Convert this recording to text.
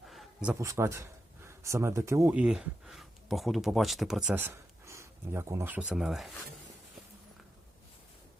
Запускати саме ДКУ і по ходу побачити процес, як воно все це меле.